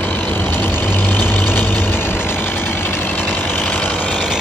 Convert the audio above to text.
(no speech)